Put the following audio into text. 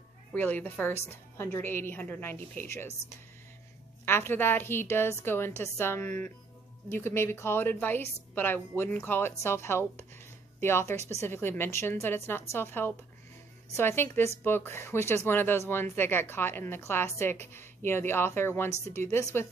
Really, the first 180, 190 pages. After that, he does go into some, you could maybe call it advice, but I wouldn't call it self-help. The author specifically mentions that it's not self-help. So I think this book, which is one of those ones that got caught in the classic, you know, the author wants to do this with